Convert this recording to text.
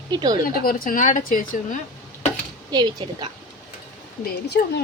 ഇട്ട് കൊടുക്കാം. എന്നിട്ട് കുറച്ചൊന്ന് അടച്ച് വെച്ചൊന്ന് വേവിച്ചെടുക്കാം. വേവിച്ചൊന്നും.